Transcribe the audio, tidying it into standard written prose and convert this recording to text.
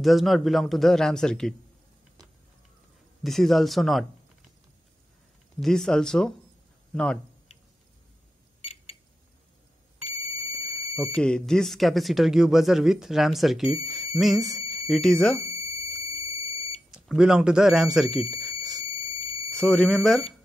Does not belong to the RAM circuit. This is also not. This also not. Okay, this capacitor give buzzer with RAM circuit means it is a belong to the RAM circuit. So remember.